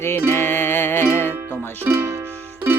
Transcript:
Yerine do majör.